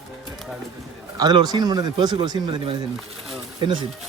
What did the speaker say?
அதில் ஒரு சீன் பண்ணது, பர்சுக்கு ஒரு சீன் பண்ணது. என்ன சீன்?